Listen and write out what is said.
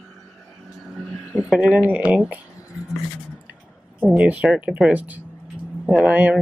You put it in the ink and you start to twist. And I am